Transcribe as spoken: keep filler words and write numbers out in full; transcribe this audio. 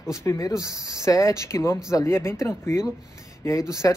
Os primeiros sete quilômetros ali é bem tranquilo. E aí dos sete